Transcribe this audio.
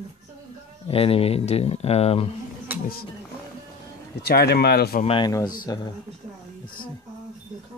Anyway, the charger model for mine was let's see.